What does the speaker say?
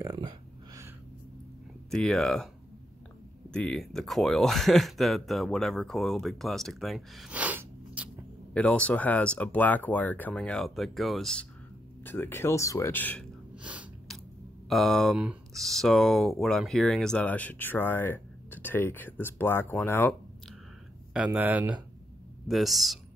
The coil, the whatever coil, big plastic thing. It also has a black wire coming out that goes to the kill switch. So what I'm hearing is that I should try to take this black one out, and then this